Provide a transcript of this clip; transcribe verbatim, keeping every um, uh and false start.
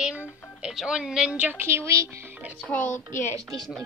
It's on Ninja Kiwi. It's called, yeah, it's decently.